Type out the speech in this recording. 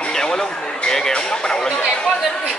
Trèo qua luôn. Kìa kìa, ông ngóc cái đầu lên kìa.